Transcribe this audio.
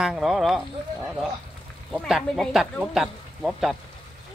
Đó đó đó đó. Bóp chặt, bóp chặt, bóp chặt, bóp chặt.